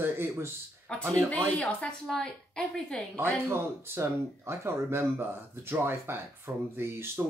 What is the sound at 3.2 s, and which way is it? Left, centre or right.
Speech, right.